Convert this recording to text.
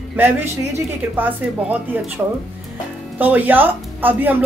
मैं भी श्री जी की कृपा से बहुत ही अच्छा हूँ। तो भैया अभी हम।